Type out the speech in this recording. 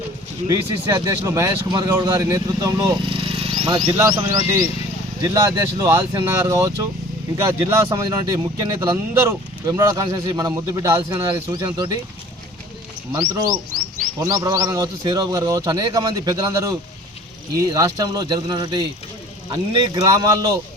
PCC అధ్యక్షులు మహేష్ కుమార్ గౌడ్ గారి నేతృత్వంలో మన జిల్లా సంబంధించినటువంటి జిల్లా అధ్యక్షులు ఆదిశన్న గారు కావచ్చు, ఇంకా జిల్లాకు సంబంధించినటువంటి ముఖ్య నేతలందరూ వేములవాడ కాన్స్టిట్యున్సీ మన ముద్దుబిడ్డ ఆదిశన్న గారి సూచనతోటి మంత్రులు పొన్నం ప్రభాకర్ కావచ్చు, శ్రీరావు గారు కావచ్చు, అనేక మంది పెద్దలందరూ ఈ రాష్ట్రంలో జరుగుతున్నటువంటి అన్ని గ్రామాల్లో.